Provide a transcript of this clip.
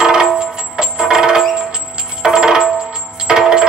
(no speech)